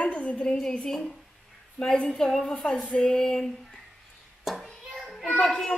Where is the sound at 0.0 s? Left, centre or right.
Left.